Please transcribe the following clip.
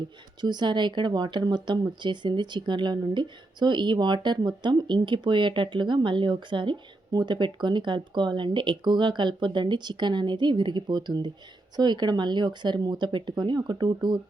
చూసారా, ఇక్కడ వాటర్ మొత్తం వచ్చేసింది చికెన్లో నుండి. సో ఈ వాటర్ మొత్తం ఇంకిపోయేటట్లుగా మళ్ళీ ఒకసారి మూత పెట్టుకొని కలుపుకోవాలండి. ఎక్కువగా కలపొద్దండి, చికెన్ అనేది విరిగిపోతుంది. సో ఇక్కడ మళ్ళీ ఒకసారి మూత పెట్టుకొని ఒక 2 to